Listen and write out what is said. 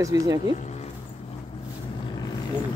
Esse vizinho aqui?